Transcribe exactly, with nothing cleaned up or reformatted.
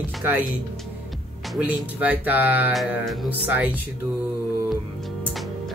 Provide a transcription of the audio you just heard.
Cair, o link vai estar no site do.